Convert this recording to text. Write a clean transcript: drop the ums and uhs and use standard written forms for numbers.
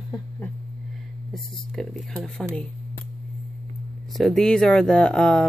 This is going to be kind of funny. So these are the